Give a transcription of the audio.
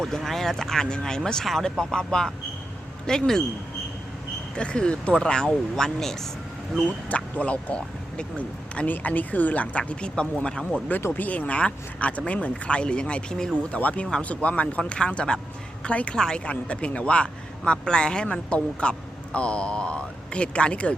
ดยังไงแล้วจะอ่านยังไง เมื่อเช้าได้pop up ว่า เลข1ก็คือตัวเรา oneness รู้จักตัวเราก่อนเลข1อันนี้คือหลังจากที่พี่ประมวลมาทั้งหมดด้วยตัวพี่เองนะ อาจจะไม่เหมือนใครหรือยังไงพี่ไม่รู้ แต่ว่าพี่มีความรู้สึกว่ามันค่อนข้างจะแบบคล้ายๆกัน แต่เพียงแต่ว่ามาแปลให้มันตรงกับเหตุการณ์ที่เกิด